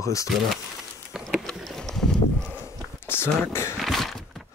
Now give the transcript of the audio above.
Ist drin. Zack.